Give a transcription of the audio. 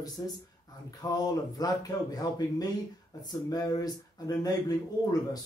Services, and Carl and Vladka will be helping me at St Mary's and enabling all of us